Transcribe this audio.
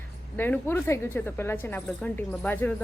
દહીણું પૂરું થઈ ગયું છે, તો પહેલાં છે ને આપણે ઘંટીમાં બાજરો.